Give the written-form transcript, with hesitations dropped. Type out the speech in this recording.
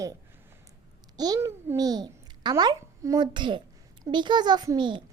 In me, আমার মধ্যে। Because of me.